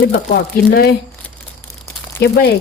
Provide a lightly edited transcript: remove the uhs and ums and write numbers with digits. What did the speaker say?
อึดบักกอกกินเลย เก็บไว้